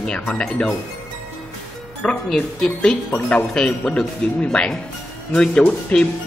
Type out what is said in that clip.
Nhà Honda Indo. Rất nhiều chi tiết phần đầu xe vẫn được giữ nguyên bản. Người chủ thêm.